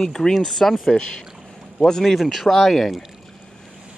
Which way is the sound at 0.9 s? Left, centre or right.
Centre.